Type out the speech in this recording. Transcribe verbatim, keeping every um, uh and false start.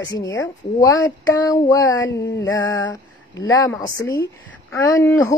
Sini ya. Wa tawalla, lam asli, anhu.